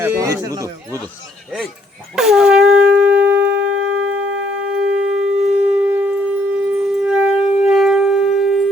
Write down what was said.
ఊదు ఊదు. ఏయ్.